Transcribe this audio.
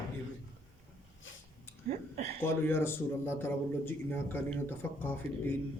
ক্বালু ইয়া রাসূলুল্লাহ, তারা বলল, জিনাকা লিনাতাফাক্কাহা ফিদ্দিন।